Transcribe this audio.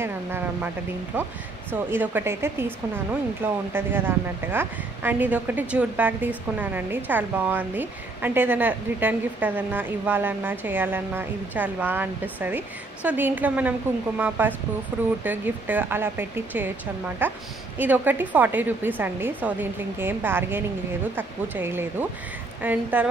అని అన్నారనమాట దీంట్లో. సో ఇదొకటైతే తీసుకున్నాను, ఇంట్లో ఉంటుంది కదా అన్నట్టుగా. అండ్ ఇదొకటి జూట్ బ్యాగ్ తీసుకున్నానండి, చాలా బాగుంది. అంటే ఏదైనా రిటర్న్ గిఫ్ట్ ఏదైనా ఇవ్వాలన్నా చేయాలన్నా ఇది చాలా బాగా అనిపిస్తుంది. సో దీంట్లో మనం కుంకుమ, పసుపు, ఫ్రూట్ గిఫ్ట్ అలా పెట్టి చేయొచ్చు అనమాట. ఇది ఒకటి 40 రూపీస్ అండి. సో దీంట్లో ఇంకేం బార్గెనింగ్ లేదు, తక్కువ చేయలేదు. అండ్ తర్వాత